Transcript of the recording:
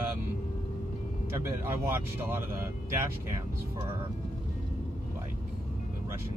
I watched a lot of the dash cams for like the Russian.